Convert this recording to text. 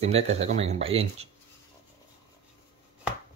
Steam Deck sẽ có màn hình 7 inch.